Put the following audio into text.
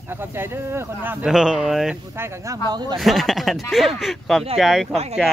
ຂອບໃຈເດີຄົນງາມເດີ. ໂດຍ. ອັນຜູ້ໄທກໍງາມຫຼໍ່ຄືກັນ. ຂອບໃຈ ຂອບໃຈ.